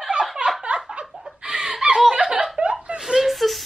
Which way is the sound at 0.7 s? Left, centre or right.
Right.